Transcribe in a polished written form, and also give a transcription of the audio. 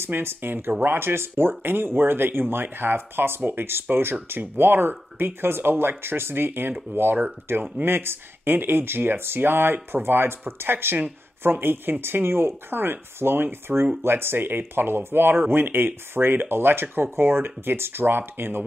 Basements and garages, or anywhere that you might have possible exposure to water, because electricity and water don't mix, and a GFCI provides protection from a continual current flowing through, let's say, a puddle of water when a frayed electrical cord gets dropped in the